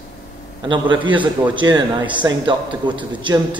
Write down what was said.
A number of years ago, Jane and I signed up to go to the gym.